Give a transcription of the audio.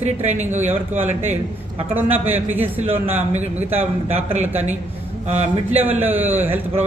Training ఎవరికి ఇవ్వాలంటే అక్కడున్న పిహెచ్సిలో ఉన్న మిగతా డాక్టర్లకు కానీ, mid level health.